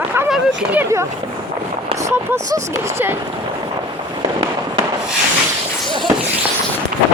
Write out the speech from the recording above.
Bakalım öbürkü geliyor. Sopasız gidecek.